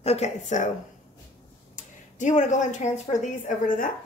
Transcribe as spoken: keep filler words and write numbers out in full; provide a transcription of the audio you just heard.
Okay, so do you wanna go ahead and transfer these over to that?